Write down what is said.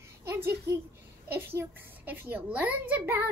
And if you learned about